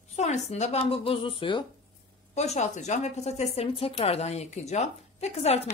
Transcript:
Sonrasında ben bu buzlu suyu boşaltacağım ve patateslerimi tekrardan yıkayacağım ve kızartma.